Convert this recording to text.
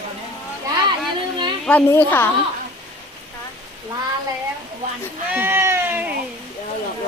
จ้าอย่าลืมนะ วันนี้ค่ะ ลาแล้ววัน